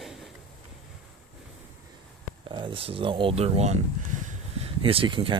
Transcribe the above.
This is an older one. I guess you can kind